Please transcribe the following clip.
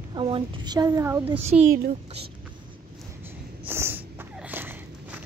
I want to show you how the sea looks.